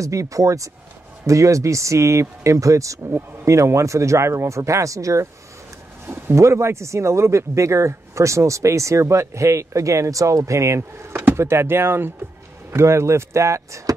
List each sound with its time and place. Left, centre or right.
0.0 s speech: right
6.3 s speech: right
11.1 s speech: right